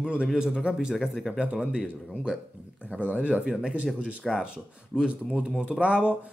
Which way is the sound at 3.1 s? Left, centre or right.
Right.